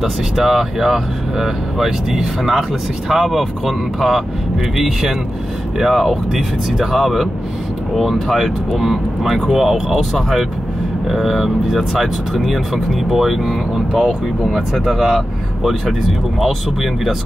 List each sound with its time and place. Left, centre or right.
0.0 s speech: centre